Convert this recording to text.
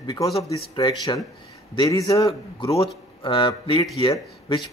Because of this traction, there is a growth plate here which